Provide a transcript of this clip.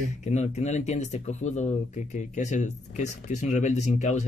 Que no le entiende este cojudo, que es un rebelde sin causa.